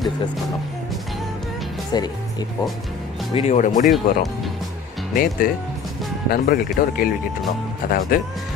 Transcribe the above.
Discuss பண்ணோம். சரி, இப்போது வீடியோவோட முடிவுக்கு வரோம். நேற்று நண்பர்கள்கிட்ட ஒரு கேள்வி கேட்டிருந்தோம். அதாவது